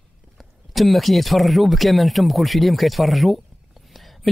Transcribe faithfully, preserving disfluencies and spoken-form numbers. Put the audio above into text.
تما كيتفرجوا بكامانتهم بكل شيء ليهم كيتفرجوا.